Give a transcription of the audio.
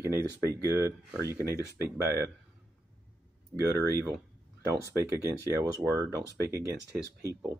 You can either speak good or you can either speak bad. Good or evil. Don't speak against Yahweh's word. Don't speak against his people.